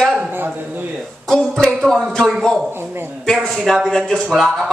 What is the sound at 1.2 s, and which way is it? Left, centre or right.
Speech, centre.